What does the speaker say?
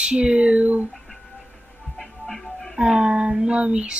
To, let me